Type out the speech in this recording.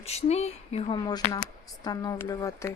Зручний, його можна встановлювати.